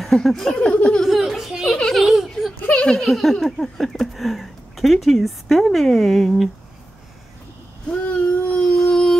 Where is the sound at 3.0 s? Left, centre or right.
Centre.